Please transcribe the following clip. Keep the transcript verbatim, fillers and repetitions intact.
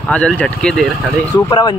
आज झटके दे रहे सुपरा बन।